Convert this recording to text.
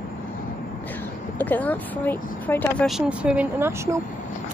Look at that, freight diversion through International.